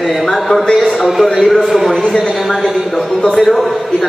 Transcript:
Marc Cortés, autor de libros como Iníciate en el Marketing 2.0 y